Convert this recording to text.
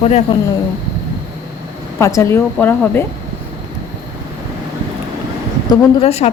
পরে এখন পাঁচালিও পড়া হবে। তো বন্ধুরা,